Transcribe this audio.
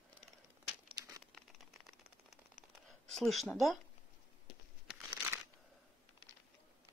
Слышно, да?